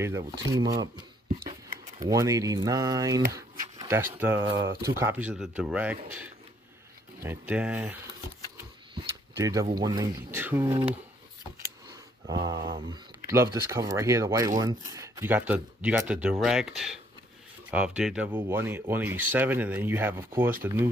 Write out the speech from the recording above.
Daredevil Team Up 189. That's the two copies of the Direct right there. Daredevil 192. Love this cover right here, the white one. You got the Direct of Daredevil 187, and then you have, of course, the new